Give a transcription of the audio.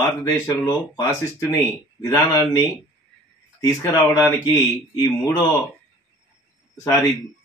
భారతదేశంలో ఫాసిస్టుని విధానాన్ని తీసుకురావడానికి ఈ మూడోసారి.